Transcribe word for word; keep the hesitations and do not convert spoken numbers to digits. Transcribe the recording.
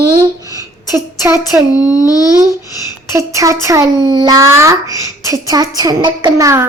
छच्छा छल्ली, छच्छा छल्ला, छच्छा छनकना।